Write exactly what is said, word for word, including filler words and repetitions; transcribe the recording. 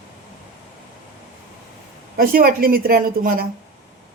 कशी वाटली मित्रांनो तुम्हाला?